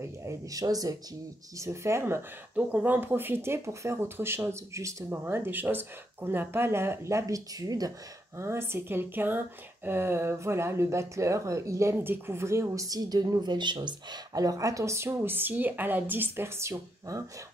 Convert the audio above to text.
Il y a des choses qui se ferment. Donc, on va en profiter pour faire autre chose, justement, hein, des choses qu'on n'a pas l'habitude. Hein, c'est quelqu'un, voilà, le bateleur, il aime découvrir aussi de nouvelles choses. Alors, attention aussi à la dispersion. Hein.